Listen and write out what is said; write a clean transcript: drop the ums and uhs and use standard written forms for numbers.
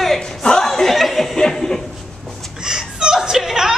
Soldier,